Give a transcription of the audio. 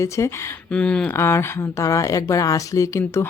আর তারা একবার আসলে কিন্তু।